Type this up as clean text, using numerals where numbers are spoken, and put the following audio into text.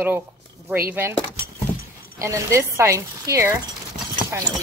Little raven. And then this sign here, I'm trying to